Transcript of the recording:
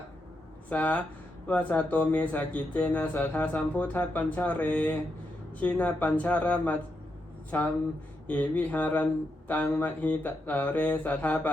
Vasato me sakiccena sadā sambuddhapañjare, jinapañjaramajjhamhi viharantaṃ mahītale, sadā